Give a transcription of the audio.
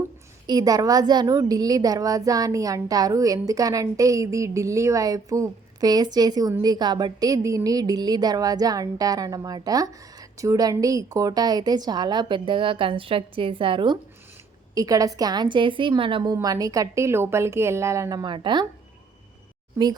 ఈ దర్వాజాను ఢిల్లీ దర్వాజా అని అంటారు. ఎందుకనంటే ఇది ఢిల్లీ వైపు ఫేస్ చేసి ఉంది కాబట్టి దీన్ని ఢిల్లీ దర్వాజా అంటారన్నమాట. చూడండి, ఈ కోట అయితే చాలా పెద్దగా కన్స్ట్రక్ట్ చేశారు. ఇక్కడ స్కాన్ చేసి మనము మనీ కట్టి లోపలికి వెళ్ళాలన్నమాట. మీకు.